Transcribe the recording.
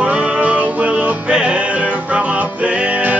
World will look better from up there.